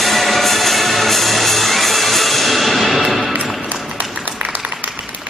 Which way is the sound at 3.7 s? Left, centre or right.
Right.